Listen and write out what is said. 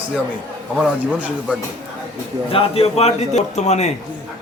আমি আমার আজীবন সেটা থাকবে। জাতীয় পার্টিতে বর্তমানে।